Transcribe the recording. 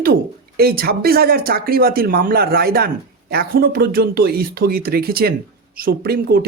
কিন্তু এই 26,000 চাকরি বাতিল মামলার রায়দান এখনও পর্যন্ত স্থগিত রেখেছেন সুপ্রিম কোর্টে।